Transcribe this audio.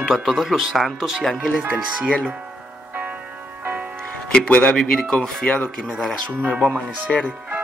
A todos los santos y ángeles del cielo, que pueda vivir confiado que me darás un nuevo amanecer.